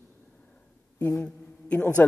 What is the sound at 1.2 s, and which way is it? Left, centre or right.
Speech, left.